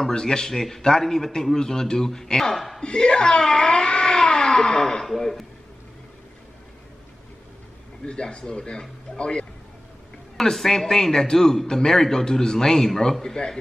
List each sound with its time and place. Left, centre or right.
0.1 s a man's voice: centre
2.5 s a woman's voice: centre
2.8 s speech: centre
5.0 s a man's voice: centre
8.0 s speech: left
10.3 s a man's voice: centre